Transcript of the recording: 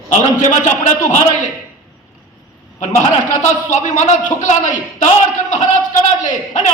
औरंगजेबाच्या पुढ्यात उभा राहिले, पण महाराष्ट्राचा स्वाभिमान झुकला नाही. ताडकन महाराज कडाडले आणि.